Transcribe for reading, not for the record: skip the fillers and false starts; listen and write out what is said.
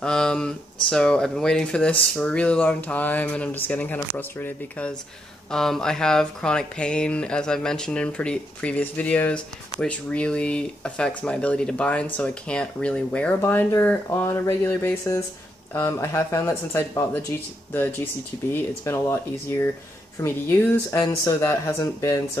So I've been waiting for this for a really long time, and I'm just getting kind of frustrated because I have chronic pain, as I've mentioned in previous videos, which really affects my ability to bind, so I can't really wear a binder on a regular basis. I have found that since I bought the GC2B, it's been a lot easier for me to use, and so that hasn't been so